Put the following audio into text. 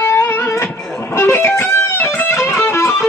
(no speech)